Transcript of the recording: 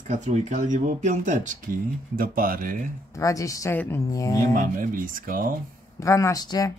Trójka, ale nie było piąteczki do pary. 21. Nie. Nie mamy, blisko. 12.